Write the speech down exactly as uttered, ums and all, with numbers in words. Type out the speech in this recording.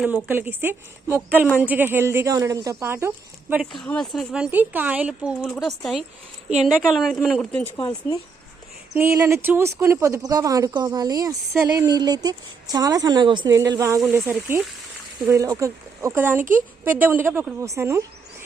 మొక్కలకి ఇస్తే మొక్కలు మంచిగా హెల్తీగా ఉండడంతో పాటు వాటికి కావాల్సినటువంటి కాయలు, పువ్వులు కూడా వస్తాయి. ఈ ఎండాకాలంలో అయితే మనం గుర్తుంచుకోవాల్సింది నీళ్ళని చూసుకుని పొదుపుగా వాడుకోవాలి. అస్సలే నీళ్ళైతే చాలా సన్నగా వస్తుంది ఎండలు బాగుండేసరికి. ఇలా ఒక ఒకదానికి పెద్ద ఉంది కాబట్టి ఒకటి పోసాను.